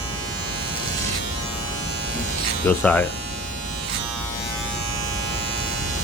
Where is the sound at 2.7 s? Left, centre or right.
Centre.